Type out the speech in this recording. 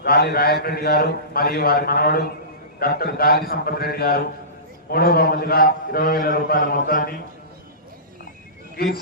గాలి రాయపరెడ్డి గారు మరియు వారి మనవడు డాక్టర్ గాలి సంపత్ రెడ్డి గారు మూడో బహుమతిగా 20,000 రూపాయల మొత్తాన్ని.